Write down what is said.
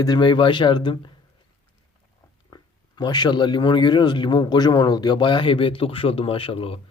Yedirmeyi başardım. Maşallah limonu görüyorsunuz. Limon kocaman oldu ya. Bayağı heybetli kuş oldu maşallah o.